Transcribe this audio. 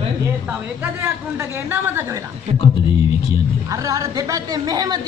ඒ තව එක දෙයක් උන්ට ගේන්න අමතක වෙලා. මොකද්ද දෙවියෝ මේ කියන්නේ? අර දෙපැත්තෙන් මෙහෙම.